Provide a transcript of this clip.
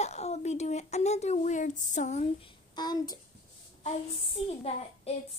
I'll be doing another weird song, and I see that it's